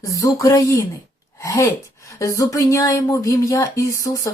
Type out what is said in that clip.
З України! Геть! Зупиняємо в ім'я Ісуса.